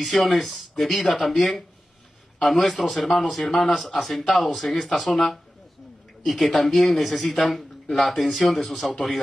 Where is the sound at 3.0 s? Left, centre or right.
Centre.